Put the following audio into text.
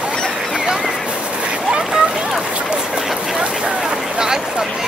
Langsomt.